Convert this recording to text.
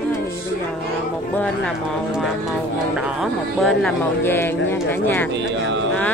Bây giờ một bên là màu đỏ, một bên là màu vàng nha cả nhà. Đó.